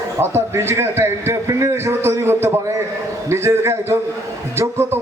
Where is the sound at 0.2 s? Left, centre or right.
Right.